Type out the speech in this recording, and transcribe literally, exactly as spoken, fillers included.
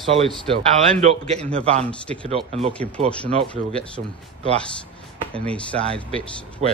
Solid still. I'll end up getting the van stickered up and looking plush, and hopefully we'll get some glass in these sides bits. Well,